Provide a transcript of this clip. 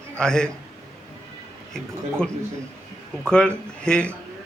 आहे. उखळ हे.